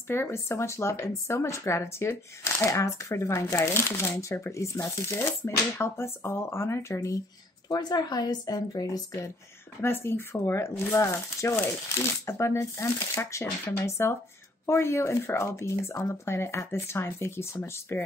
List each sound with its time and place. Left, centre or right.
0.1 s speech: left
7.6 s a woman's voice: left
9.8 s speech: left